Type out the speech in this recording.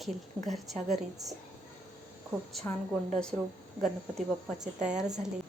घरच्या घरीच खूप छान गोंडस रूप गणपती बाप्पाचे तयार झाले.